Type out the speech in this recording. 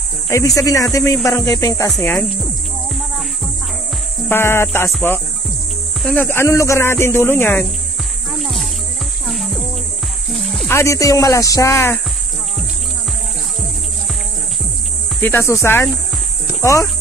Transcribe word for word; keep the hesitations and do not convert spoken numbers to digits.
Ay, ibig sabihin natin may barangay pa yung taas niyan? Oo, marami pang tao. Pataas po? Talaga, anong lugar natin dulo niyan? Ano, Malaysia, Mabolo. Ah, dito yung Malaysia. Tita Susan? Oh?